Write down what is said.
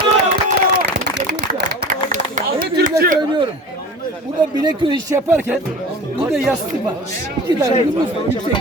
Hepinize söylüyorum. Burada bilek güreşi yaparken burada yastık var. İki tane yumruk yüksek.